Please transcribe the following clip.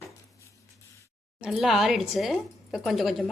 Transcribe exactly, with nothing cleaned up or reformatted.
நல்லா ஆறிடுச்சு. இப்போ கொஞ்சம் கொஞ்சமாக.